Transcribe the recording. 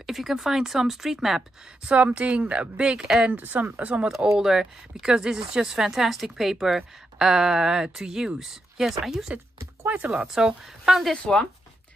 If you can find some street map, something big and somewhat older, because this is just fantastic paper to use. Yes, I use it quite a lot. So found this one.